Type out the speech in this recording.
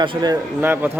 আসলে না কথা।